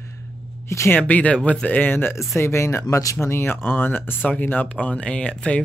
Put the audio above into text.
You can't beat it within saving much money on stocking up on a fave.